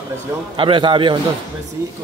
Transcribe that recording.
Presión. Ah, pero estaba viejo entonces. Pues sí.